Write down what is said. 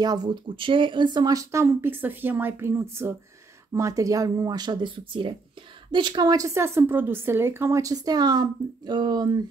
Avut cu ce, însă mă așteptam un pic să fie mai plinuț material, nu așa de subțire. Deci cam acestea sunt produsele, cam acestea.